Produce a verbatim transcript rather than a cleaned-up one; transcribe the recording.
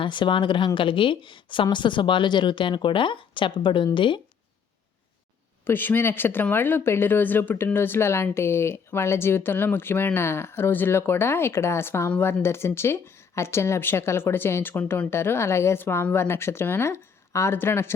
శివానుగ్రహం కలిగి సమస్త శుభాలు జరుగుతాయని కూడా చెప్పబడి ఉంది. పుష్యమి నక్షత్రం వాళ్ళు పెళ్లి రోజులు, పుట్టినరోజులు అలాంటి వాళ్ళ జీవితంలో ముఖ్యమైన రోజుల్లో కూడా ఇక్కడ స్వామివారిని దర్శించి అర్చనలు, అభిషేకాలు కూడా చేయించుకుంటూ ఉంటారు. అలాగే స్వామివారి నక్షత్రమైన ఆరుద్ర నక్షత్రం.